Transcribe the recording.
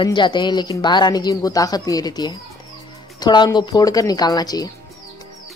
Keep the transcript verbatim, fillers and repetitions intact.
बन जाते हैं, लेकिन बाहर आने की उनको ताकत नहीं रहती है। थोड़ा उनको फोड़ कर निकालना चाहिए।